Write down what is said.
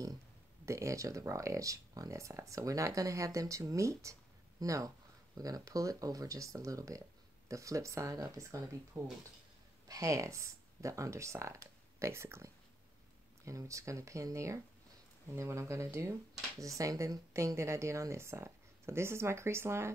The edge of the raw edge on that side. So we're not going to have them to meet. No, we're going to pull it over just a little bit. The flip side up is going to be pulled past the underside, basically. And I'm just going to pin there. And then what I'm going to do is the same thing that I did on this side. So this is my crease line.